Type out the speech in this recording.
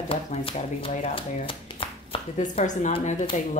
Definitely has got to be laid out there. Did this person not know that they